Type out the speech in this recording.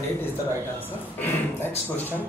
Is the right answer. Next question.